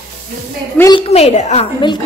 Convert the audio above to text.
Milk made. ആ, milk.